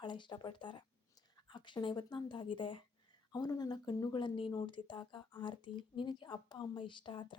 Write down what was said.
ಇಷ್ಟಪಡ್ತಾರೆ. ಆ ಕ್ಷಣ ಇವತ್ತು ನಂದಾಗಿದೆ. ಅವನು ನನ್ನ ಕಣ್ಣುಗಳನ್ನೇ ನೋಡ್ತಿದ್ದಾಗ, ಆರತಿ, ನಿನಗೆ ಅಪ್ಪ ಅಮ್ಮ ಇಷ್ಟ ಆದ್ರ?